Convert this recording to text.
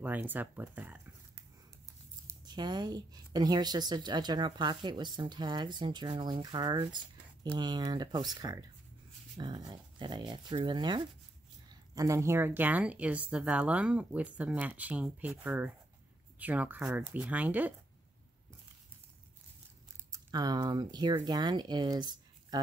Lines up with that. Okay, and here's just a general pocket with some tags and journaling cards and a postcard that I threw in there. And then here again is the vellum with the matching paper journal card behind it. Here again is